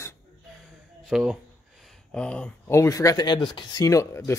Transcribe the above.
So, oh, we forgot to add this casino, the